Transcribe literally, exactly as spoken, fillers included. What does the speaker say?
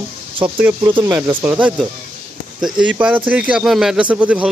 সব থেকে পুরাতন ম্যাড্রাস পায়রা, তাই তো? তো এই পায়রা থেকে কি আপনার ম্যাড্রাসের প্রতি ভালো?